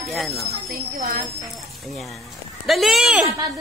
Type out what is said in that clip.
Yan, oh. Thank you, ah. Ayan. Dali!